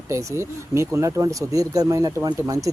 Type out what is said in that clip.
పెట్టేసి మీకున్నటువంటి సుదీర్ఘమైనటువంటి మంచి.